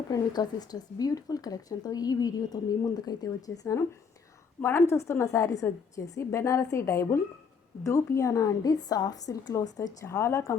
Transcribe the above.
Pranavika sisters beautiful కలెక్షన్తో ఈ వీడియోతో మీ ముందుకైతే వచ్చేసాను. మనం చూస్తున్న శారీస్ వచ్చేసి బెనారసీ డైబుల్ దూపియానా అండి. సాఫ్ట్ సిల్క్లో వస్తే చాలా.